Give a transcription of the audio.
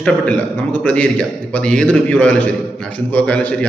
ഇഷ്ടപ്പെട്ടില്ല, നമുക്ക് പ്രതികരിക്കാം. ഇപ്പം അത് ഏത് റിവ്യൂ ആയാലും ശരി, അശ്വിൻ കോക്ക് ആയാലും ശരി,